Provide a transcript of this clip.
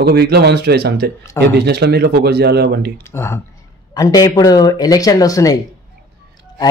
ఒక వీక్లో once twice అంతే. ఏ బిజినెస్లో మీరు ఫోకస్ చేయాలి కాబట్టి. అంటే ఇప్పుడు ఎలక్షన్లు వస్తున్నాయి.